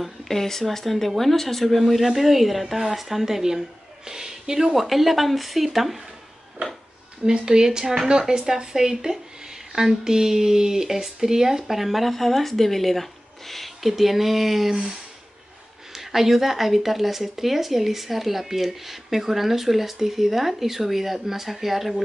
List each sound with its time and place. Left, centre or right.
0.0 s speech: centre
4.7 s speech: centre
7.2 s speech: centre